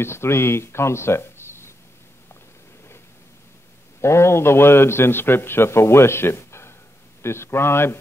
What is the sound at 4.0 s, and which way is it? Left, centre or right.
Speech, left.